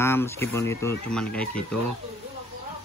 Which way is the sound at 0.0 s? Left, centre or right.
Centre.